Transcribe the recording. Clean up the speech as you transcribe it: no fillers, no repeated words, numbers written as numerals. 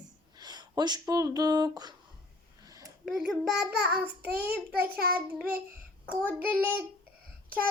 Hoş bulduk. Bugün ben de hastayım da kendimi kontrol.